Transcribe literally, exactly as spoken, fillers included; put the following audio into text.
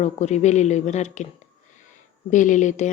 করে বেলি লইবেন আর কি। বেলি লইতে।